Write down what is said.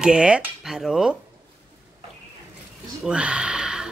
이게 바로 와.